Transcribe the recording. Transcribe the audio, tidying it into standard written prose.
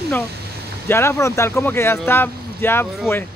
No. Ya la frontal como que ya está, ya fue.